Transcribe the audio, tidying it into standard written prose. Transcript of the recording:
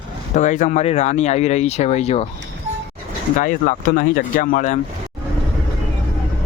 તો ગાઈઝ, અમારી રાની આવી રહી છે ભાઈ. જો ગાઈઝ, લાગતું નહીં જગ્યા મળે એમ.